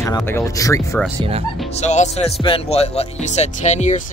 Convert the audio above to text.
Kind of like a little treat for us, you know? So Austin, it's been what, like you said 10 years?